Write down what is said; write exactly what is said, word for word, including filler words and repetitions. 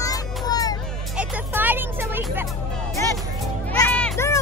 It's a fighting, so we. Yes.